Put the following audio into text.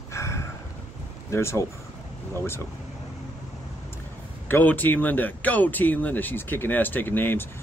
There's hope. There's always hope. Go Team Linda. Go Team Linda. She's kicking ass, taking names.